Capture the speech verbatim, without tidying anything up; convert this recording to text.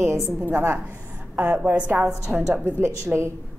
And things like that. Uh, whereas Gareth turned up with literally